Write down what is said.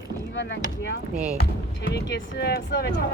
이번 학기요? 네. 재밌게 수업에.